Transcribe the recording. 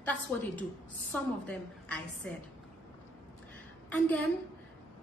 That's what they do. Some of them, I said. And then